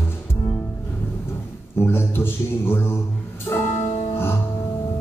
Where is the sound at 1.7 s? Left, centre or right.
Left.